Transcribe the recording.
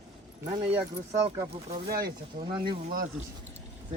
У мене як русалка поправляється, то вона не влазить.